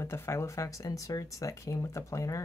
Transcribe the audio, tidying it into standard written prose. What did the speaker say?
With the Filofax inserts that came with the planner.